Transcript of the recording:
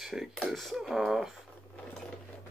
Take this off.